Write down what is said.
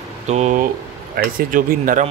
तो ऐसे जो भी नरम।